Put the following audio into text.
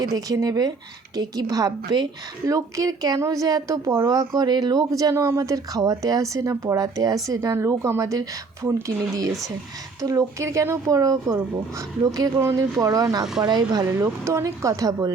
দেখে নেবে, কে কী ভাববে। লোকের কেন যে এত পরোয়া করে, লোক যেন আমাদের খাওয়াতে আসে না পড়াতে আসে না লোক আমাদের ফোন কিনে দিয়েছে। তো লোকের কেন পরোয়া করব? লোকের কোনো দিন পরোয়া না করাই ভালো। লোক তো অনেক কথা বলবে।